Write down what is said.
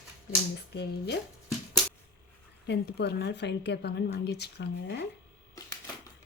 ரெண்டு scale. 10th போகிற நாள் ஃபைல் கேட்பாங்கன்னு வாங்கி வச்சுருக்காங்க.